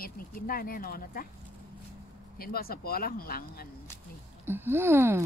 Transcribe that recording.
ห็ดนี่กินได้แน่นอนนะจ๊ะ เห็นบ่สปอร์แล้วข้างหลังอันนี้